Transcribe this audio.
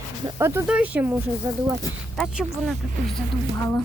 А туди ще може задувати. Та щоб вона тут і задувала.